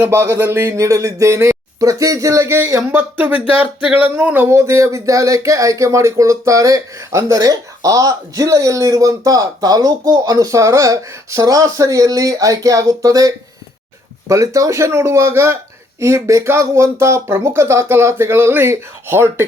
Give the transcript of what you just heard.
ಭಾಗದಲ್ಲಿ ನೀಡಲಿದ್ದೇನೆ. ಪ್ರತಿ ಜಿಲ್ಲೆಗೆ 80 ವಿದ್ಯಾರ್ಥಿಗಳನ್ನು ನವೋದಯ ವಿದ್ಯಾಲಯಕ್ಕೆ ಆಯ್ಕೆ ಮಾಡಿಕೊಳ್ಳುತ್ತಾರೆ. ಅಂದರೆ ಆ ಜಿಲ್ಲೆಯಲ್ಲಿರುವಂಥ ತಾಲೂಕು ಅನುಸಾರ ಸರಾಸರಿಯಲ್ಲಿ ಆಯ್ಕೆಯಾಗುತ್ತದೆ. ಫಲಿತಾಂಶ ನೋಡುವಾಗ ಈ ಬೇಕಾಗುವಂಥ ಪ್ರಮುಖ ದಾಖಲಾತಿಗಳಲ್ಲಿ ಹಾಲ್.